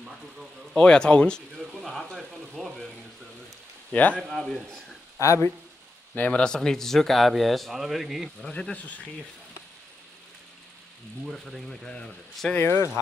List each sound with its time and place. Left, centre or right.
0.7 s speech: centre
1.6 s a sound: centre
3.9 s speech: left
4.2 s speech: centre
5.2 s speech: left
6.1 s speech: left
6.4 s speech: centre
8.5 s speech: centre
11.2 s speech: centre
12.5 s speech: left